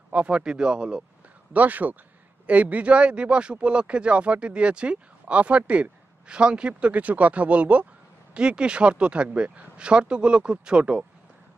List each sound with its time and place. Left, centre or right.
0.1 s speech: centre
1.5 s speech: right